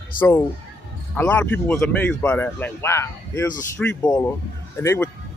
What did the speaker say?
So a lot of people was amazed by that. Like, wow, here's a street baller. And they were